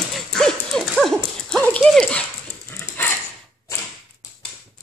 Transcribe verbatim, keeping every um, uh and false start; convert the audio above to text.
I'm gonna get it.